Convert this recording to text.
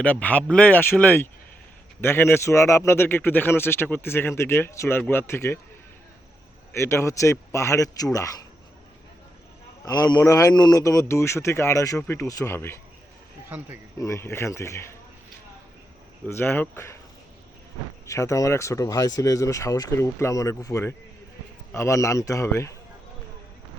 এটা ভাবলেই আসলেই দেখেন, এই চূড়াটা আপনাদেরকে একটু দেখানোর চেষ্টা করতেছি এখান থেকে, চূড়ার গোড়ার থেকে। এটা হচ্ছে এই পাহাড়ের চূড়া। আমার মনে হয় ন্যূনতম 200 থেকে 250 ফিট উঁচু হবে এখান থেকে। এখান থেকে। তো যাই হোক, সাথে আমার এক ছোটো ভাই ছিল, এই জন্য সাহস করে উঠলাম অনেক উপরে। আবার নামতে হবে।